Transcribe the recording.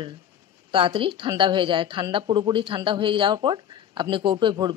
তাড়াতাড়ি ঠান্ডা হয়ে যায়। পুরোপুরি ঠান্ডা হয়ে যাওয়ার পর আপনি কৌটোয় ভরবেন।